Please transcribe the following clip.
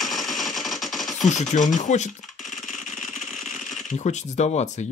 Слушайте, он не хочет сдаваться.